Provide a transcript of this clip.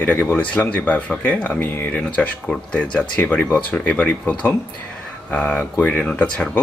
এর আগে বলেছিলাম যে বায়োফ্লকে আমি রেণু চাষ করতে যাচ্ছি, এবারই প্রথম কই রেণুটা ছাড়বো।